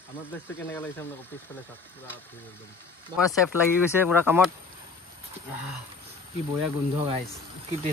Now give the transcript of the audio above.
আমাৰ প্লেচটো কেনেকুৱা লাগিছে আপোনালোকৰ? পিছফালে চাওক, পুৰা ভিৰ একদম। আমাৰ চেফ লাগি গৈছে পুৰা কামত। কি বঢ়িয়া গোন্ধ গাইছ, কি।